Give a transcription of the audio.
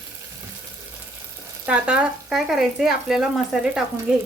तर आता काय करायचे, आपल्याला मसाले टाकून घ्यायचे.